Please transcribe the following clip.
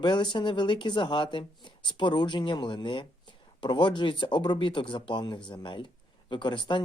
Робилися невеликі загати, спорудження млини, проводжується обробіток заплавних земель, використання.